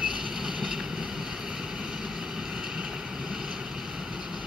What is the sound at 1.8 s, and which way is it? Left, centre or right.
Vehicle, centre.